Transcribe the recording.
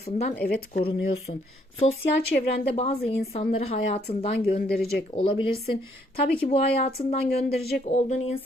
Evet korunuyorsun. Sosyal çevrende bazı insanları hayatından gönderecek olabilirsin. Tabii ki bu hayatından gönderecek olduğun insan